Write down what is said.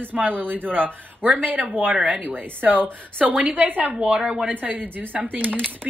Smile, Lily, do it all. We're made of water anyway. So when you guys have water, I want to tell you to do something. You speak.